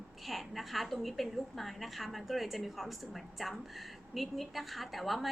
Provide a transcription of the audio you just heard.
แขนนะคะ ตรงนี้เป็นลูกไม้นะคะ มันก็เลยจะมีความรู้สึกเหมือนจ้ำนิดๆนะคะ แต่ว่าไม่